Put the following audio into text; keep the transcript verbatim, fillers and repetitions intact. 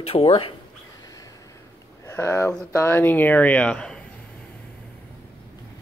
Tour. Have the dining area.